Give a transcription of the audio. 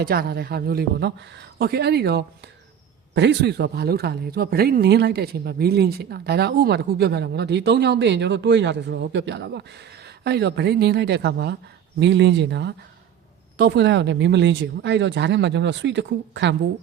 ကြထားတဲ့ဟာမျိုးလေးပေါ့နော်။ Okay အဲ့ဒီတော့ brake switch ဆိုတာဘာလုပ်ထားလဲ။သူက brake နင်းလိုက်တဲ့အချိန်မှာမီးလင်းချင်တာ။ဒါကဥပမာတစ်ခုပြောပြတာပေါ့နော်ဒီ၃ချောင်းသိရင်ကျွန်တော်တို့တွေးရတယ်ဆိုတော့ပြောပြတာပါ။အဲ့ဒီတော့ brake နင်းလိုက်တဲ့အခါမှာမီးလင်းချင်တာတော့ဖွင့်လိုက်အောင်လည်းမီးမလင်းချင်ဘူး။အဲ့ဒီတော့ကြားထဲမှာကျွန်တော်တို့ switch တစ်ခုခံဖို့။